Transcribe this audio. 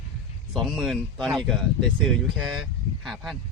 20,000ตอนนี้ก็ได้ซื้ออยู่แค่5,000